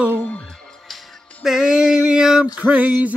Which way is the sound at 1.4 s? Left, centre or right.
Centre.